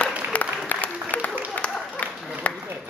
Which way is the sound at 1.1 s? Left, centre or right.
Left.